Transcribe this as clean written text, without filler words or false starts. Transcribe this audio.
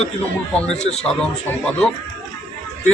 তৃণমূল কংগ্রেসের সাধারণ সম্পাদক।